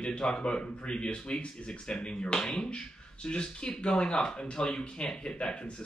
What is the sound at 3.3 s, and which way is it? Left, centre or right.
Speech, left.